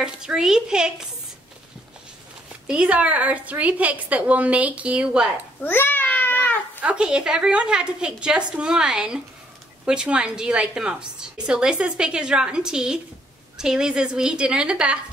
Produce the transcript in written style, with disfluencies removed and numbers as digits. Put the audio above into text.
Our three picks. These are our three picks that will make you what? Laugh! Okay, if everyone had to pick just one, which one do you like the most? So Lissa's pick is Rotten Teeth. Taylee's is We Eat Dinner in the Bathtub.